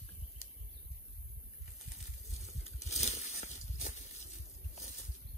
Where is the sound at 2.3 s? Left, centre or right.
Left.